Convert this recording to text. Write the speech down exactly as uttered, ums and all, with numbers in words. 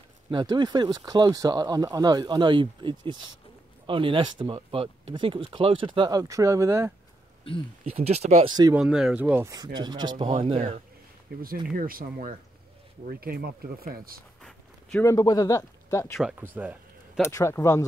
Now, do we feel it was closer? I, I, I know, I know you. It, it's only an estimate, but do we think it was closer to that oak tree over there? You can just about see one there as well, just, Yeah, no, just behind there. there. It was in here somewhere, where he came up to the fence. Do you remember whether that, that track was there? That track runs